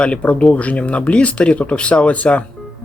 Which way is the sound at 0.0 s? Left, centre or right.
Left.